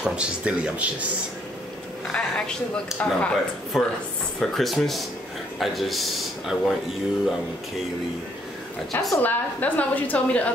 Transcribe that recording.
Scrumptious, delicious. I actually look a hot No, but for Christmas, I want you, I want Kaylee. That's a lie. That's not what you told me the other.